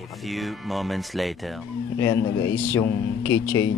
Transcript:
A few moments later. Ayan na guys, yung keychain.